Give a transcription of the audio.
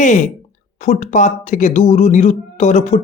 ফুটপাত থেকে দূর নিরুত্তর।